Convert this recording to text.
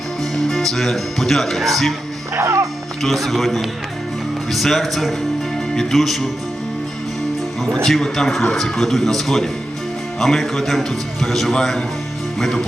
Це подяка всім, хто сьогодні і серце, і душу. Ну, бо тіло там хлопці кладуть на сході, а ми кладемо тут, переживаємо, ми допомагаємо.